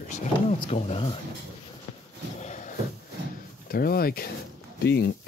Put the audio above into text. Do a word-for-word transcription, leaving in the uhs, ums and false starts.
I don't know what's going on. They're like being